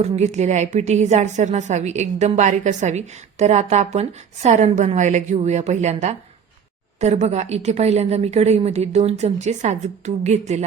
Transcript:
करून घेतलेले आहे. पिठी ही जाडसर नसावी, एकदम बारीक असावी. तर आता आपण सारण बनवायला घेऊया पहिल्यांदा. तर बघा, इथे पहिल्यांदा मी कढईमध्ये 2 चमचे साजूक तूप घेतलेलं.